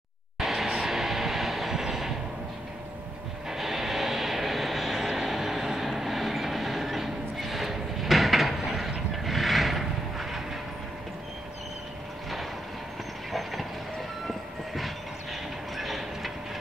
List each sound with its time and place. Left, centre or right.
0.4 s vehicle: centre
0.7 s music: centre
0.9 s music: centre
3.4 s vehicle: centre
13.3 s train: centre